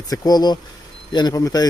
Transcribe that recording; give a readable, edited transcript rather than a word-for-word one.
Це коло. Я не пам'ятаю.